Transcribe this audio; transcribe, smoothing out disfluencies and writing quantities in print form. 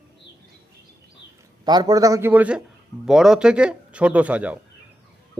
তারপরে দেখো কি বলেছে, বড় থেকে ছোট সাজাও।